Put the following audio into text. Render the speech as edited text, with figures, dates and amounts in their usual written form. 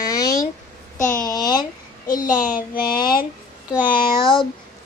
9, 10, 11, 12,